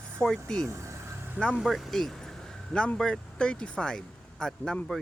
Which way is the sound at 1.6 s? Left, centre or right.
Centre.